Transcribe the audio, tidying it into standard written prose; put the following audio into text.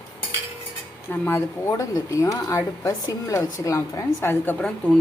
நம்ம அது போடுறதுட்டையும் அடுப்பை சிம்மில் வச்சுக்கலாம் ஃப்ரெண்ட்ஸ். அதுக்கப்புறம் துணி.